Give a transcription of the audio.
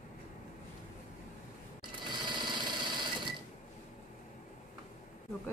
Look.